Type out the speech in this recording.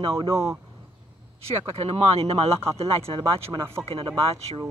Now, don't. 3 o'clock in the morning, them a lock off the lights in the bathroom and I fuck in the bathroom.